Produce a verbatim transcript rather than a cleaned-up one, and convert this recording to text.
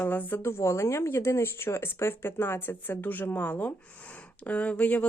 З задоволенням. Єдине, що S P F п'ятнадцять — це дуже мало виявилося.